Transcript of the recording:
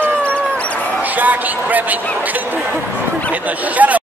Sharky grabbing Coop in the shadow.